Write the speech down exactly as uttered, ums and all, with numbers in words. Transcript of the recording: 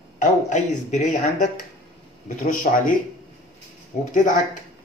أو اي سبراي عندك بترشه عليه وبتدعك.